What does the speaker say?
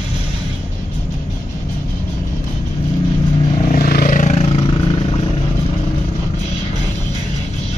(no speech)